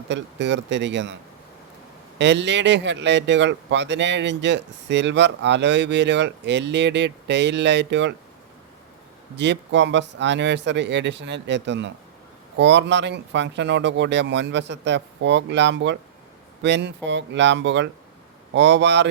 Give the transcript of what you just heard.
തീർത്തിരിക്കുന്നു. LED ഹെഡ്ലൈറ്റുകൾ, 17 inch silver alloy വീലുകൾ, LED tail ലൈറ്റുകൾ jeep compass anniversary എഡിഷനിൽ എത്തുന്നു. Cornering ഫംഗ്ഷനോട് കൂടിയ മുൻവശത്തെ ഫോഗ് ലാമ്പുകൾ, പിൻ ഫോഗ് ലാമ്പുകൾ, ORVM.